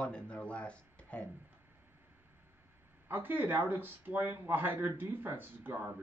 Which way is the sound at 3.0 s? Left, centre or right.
Right.